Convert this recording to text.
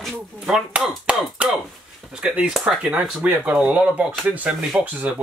Come on, go, go, go. Let's get these cracking now, because we have got a lot of boxes in. So many boxes have